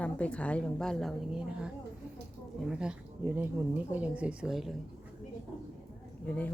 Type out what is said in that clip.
นำไปขายอย่างบ้านเราอย่างนี้นะคะ เห็นไหมคะ อยู่ในหุ่นนี่ก็ยังสวยๆเลย อยู่ใน